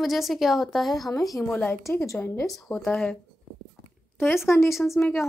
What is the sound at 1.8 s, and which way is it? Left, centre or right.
Speech, left.